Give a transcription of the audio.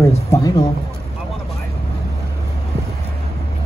Final.